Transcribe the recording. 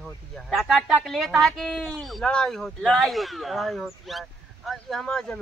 होती है। टकाटक लेता है कि लड़ाई होती है? लड़ाई होती है। लड़ाई होती है। ये हमारी जमीन।